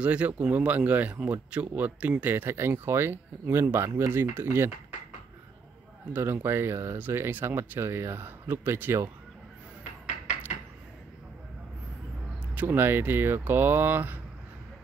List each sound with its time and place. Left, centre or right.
0.0 s speech: centre; by 4.1 s right
4.1 s speech: right
6.1 s speech: right
12.5 s speech: right